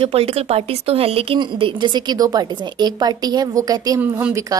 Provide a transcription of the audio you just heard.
जो political parties तो हैं, लेकिन जैसे कि दो पार्टीज हैं, एक पार्टी है वो कहती है हम विकास।